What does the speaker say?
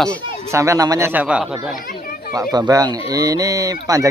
Mas, sampai namanya siapa? Pak Bambang. Pak Bambang. Ini panjang.